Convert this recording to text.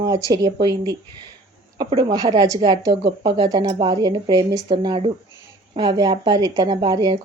ఆశ్చర్యపోయింది. అప్పుడు మహారాజు గారితో గొప్పగా తన భార్యను ప్రేమిస్తున్నాడు ఆ వ్యాపారి. తన భార్యకు.